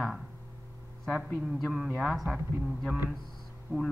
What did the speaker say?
Saya pinjem ya, saya pinjem 10.